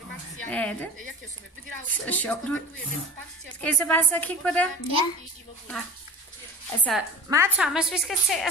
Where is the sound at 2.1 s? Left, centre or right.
Centre.